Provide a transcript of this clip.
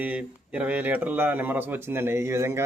20 లీటర్ల నిమ్మరసం వచ్చిందండి. ఈ విధంగా.